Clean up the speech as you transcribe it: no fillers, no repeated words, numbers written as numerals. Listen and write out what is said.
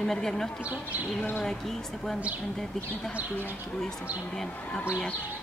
Primer diagnóstico y luego de aquí se puedan desprender distintas actividades que pudiesen también apoyar.